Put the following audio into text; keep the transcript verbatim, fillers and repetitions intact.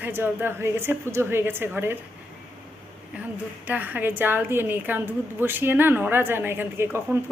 জল দেওয়া হয়ে গেছে, পুজো হয়ে গেছে ঘরের। এখন দুধটা আগে জাল দিয়ে নিই, কারণ দুধ বসিয়ে না নড়া যায় না এখান থেকে, কখন।